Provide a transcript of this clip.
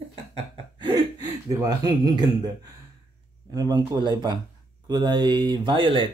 Di ba? Ang ganda. Ano bang kulay pa? Kulay violet.